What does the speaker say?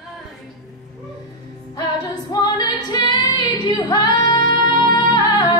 I just wanna take you high.